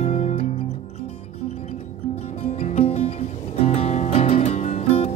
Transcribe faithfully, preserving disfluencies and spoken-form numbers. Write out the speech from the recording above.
(no speech)